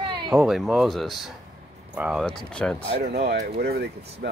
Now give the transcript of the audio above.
Holy Moses. Wow, that's intense. I don't know. Whatever they could smell.